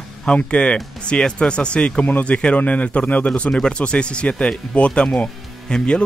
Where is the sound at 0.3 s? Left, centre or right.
Left.